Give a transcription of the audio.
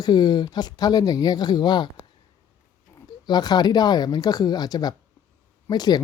คือถ้าเล่นอย่างเงี้ยก็คือว่า ราคาที่ได้อะมันก็คืออาจจะแบบ ไม่เสี่ยง